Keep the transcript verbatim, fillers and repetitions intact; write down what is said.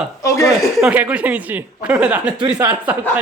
오케이. 그럼 개꿀잼이지. 그러면 나는 둘이서 알아서 할 거야.